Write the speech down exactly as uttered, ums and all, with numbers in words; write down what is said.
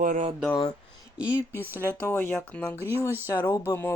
Сковорода. І після того, як нагрілося, робимо.